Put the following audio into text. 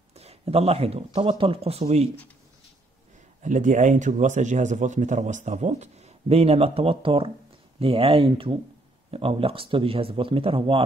إذا لاحظوا التوتر القصوي الذي عاينته بواسطة جهاز الفولتمتر هو 6 فولت، بينما التوتر اللي عاينته أو لقسته بجهاز الفولتمتر هو.